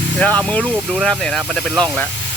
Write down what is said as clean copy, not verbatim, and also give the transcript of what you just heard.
เดี๋ยวเอามือลูบดูนะครับเนี่ยนะมันจะเป็นร่องแล้ว